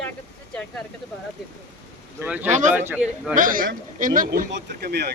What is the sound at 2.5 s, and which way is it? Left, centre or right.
Speech, right.